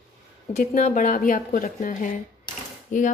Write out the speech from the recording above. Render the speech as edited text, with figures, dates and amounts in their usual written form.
जितना बड़ा भी आपको रखना है, ये।